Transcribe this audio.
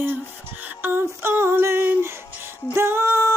If I'm falling down.